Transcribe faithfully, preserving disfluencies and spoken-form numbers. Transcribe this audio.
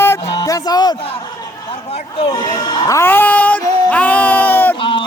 Catch out. Out, out.